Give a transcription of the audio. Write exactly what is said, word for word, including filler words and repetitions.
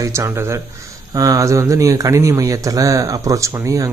சான்றிதழ். அது வந்து நீங்கள் கணினி மையத்தில் அப்ரோச் பண்ணி அங்கே.